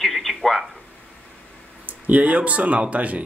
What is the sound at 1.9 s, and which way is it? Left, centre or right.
Speech, right.